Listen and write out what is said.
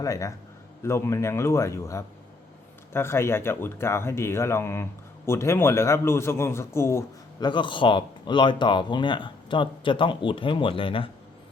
ไหร่นะ ลมมันยังรั่วอยู่ครับ ถ้าใครอยากจะอุดกาวให้ดีก็ลองอุดให้หมดเลยครับรูสกรูแล้วก็ขอบรอยต่อพวกเนี้ยจะต้องอุดให้หมดเลยนะ